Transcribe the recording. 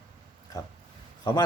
ครับ เขามา